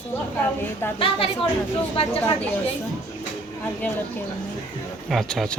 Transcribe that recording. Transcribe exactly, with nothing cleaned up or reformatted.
আগে দাদির কাছে থাকি, শুধু দাদি আছে, আর গেলে কেউ নেই। আচ্ছা আচ্ছা।